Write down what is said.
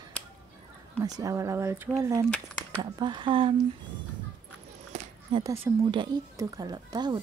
Masih awal-awal jualan, tidak paham. Ternyata semudah itu kalau tahu.